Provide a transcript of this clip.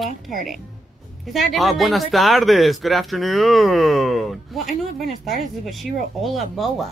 Tarde. Is that different Buenas tardes. Good afternoon. Well, I know what buenas tardes is, but she wrote hola boa.